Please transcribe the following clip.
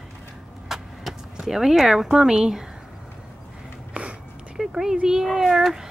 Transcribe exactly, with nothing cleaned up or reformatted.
Stay over here with mommy. She's got crazy hair.